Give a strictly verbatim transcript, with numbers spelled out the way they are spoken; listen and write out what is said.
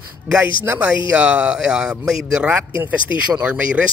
Guys, na may uh, uh, may rat infestation or may risk.